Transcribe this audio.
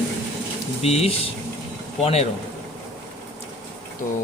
20, 15। তো।